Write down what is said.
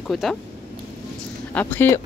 Quota. Après.